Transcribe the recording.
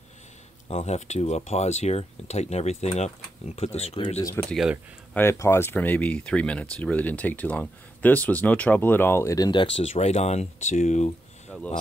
I'll have to pause here and tighten everything up and put the screws in. There it is put together. I paused for maybe 3 minutes. It really didn't take too long. This was no trouble at all. It indexes right on to